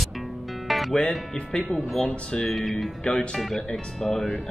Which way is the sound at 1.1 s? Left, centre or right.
Centre.